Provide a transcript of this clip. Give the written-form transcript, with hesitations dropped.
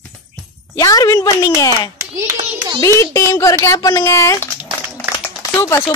யார் வின் பண்ணீங்க? பி டீமுக்கு ஒரு கிளாப் பண்ணுங்க. Super super.